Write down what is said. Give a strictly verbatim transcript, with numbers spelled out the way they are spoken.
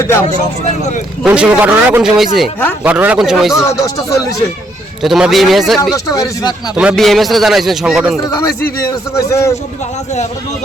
কোন সময় ঘটনাটা কোন সময় হয়েছে? ঘটনাটা কোন সময় হয়েছে? দশটা চল্লিশে। তো তোমরা বিএমএস দশটা বাড়িছি। তোমরা বিএমএস রে জানাইছো সংগঠন? জানাইছি, বিএমএস কইছে।